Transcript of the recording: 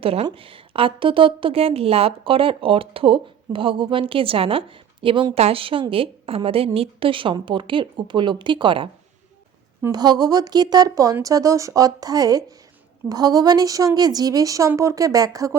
সুতরাং আত্মতত্ত্বজ্ঞান লাভ করার অর্থ ভগবানকে জানা এবং তার সঙ্গে আমাদের নিত্য সম্পর্কের উপলব্ধি করা। ভগবদ্গীতার পঞ্চদশ অধ্যায়ে ভগবানের সঙ্গে জীবের সম্পর্কে ব্যাখ্যা।